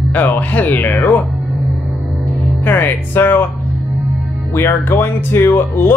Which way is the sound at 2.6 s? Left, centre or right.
Left.